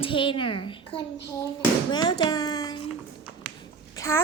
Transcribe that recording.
Container. Container. Well done.